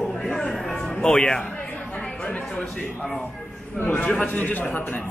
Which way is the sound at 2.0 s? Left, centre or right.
Left.